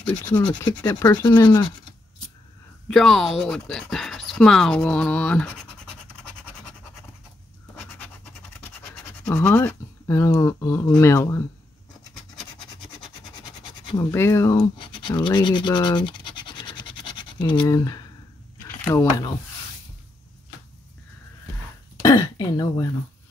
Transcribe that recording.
It's gonna kick that person in the jaw with that smile going on. A heart and a melon. A bell, a ladybug, and no bueno. And no bueno.